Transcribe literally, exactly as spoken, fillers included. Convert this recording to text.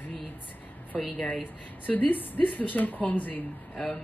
It for you guys. So this this lotion comes in um.